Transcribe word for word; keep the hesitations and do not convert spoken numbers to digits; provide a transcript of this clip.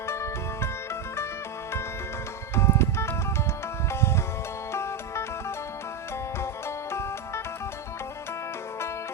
(no speech)